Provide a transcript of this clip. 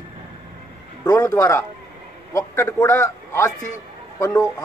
డ్రోన్ల ద్వారా ఒక్కటి కూడా ఆస్తి పన్ను.